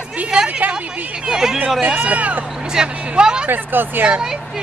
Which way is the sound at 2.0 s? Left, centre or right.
Right.